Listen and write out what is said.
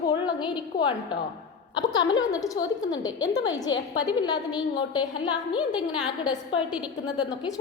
ഹോളിലങ്ങ് ഇരിക്കുവാണ് കേട്ടോ. അപ്പൊ കമല വന്നിട്ട് ചോദിക്കുന്നുണ്ട്, എന്താ വൈജയ പതിവില്ലാതെ നീ ഇങ്ങോട്ട്, അല്ല നീ എന്തെങ്ങനെ ആകെ ഡെസ്പായിട്ട് ഇരിക്കുന്നതെന്നൊക്കെ.